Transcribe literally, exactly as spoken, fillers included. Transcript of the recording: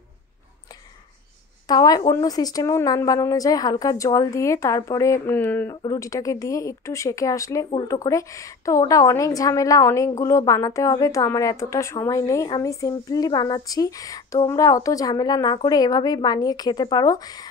তাওয়ায় অন্য সিস্টেমেও নান বানানো যায়, হালকা জল দিয়ে তারপরে রুটিটাকে দিয়ে একটু সেকে আসলে উল্টো করে। তো ওটা অনেক ঝামেলা, অনেকগুলো বানাতে হবে, তো আমার এতটা সময় নেই, আমি সিম্পলি বানাচ্ছি। তোমরা অত ঝামেলা না করে এভাবেই বানিয়ে খেতে পারো।